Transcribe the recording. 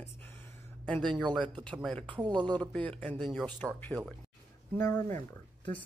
And then you'll let the tomato cool a little bit, and then you'll start peeling. Now remember, this